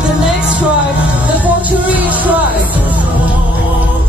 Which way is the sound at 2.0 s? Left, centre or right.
Centre.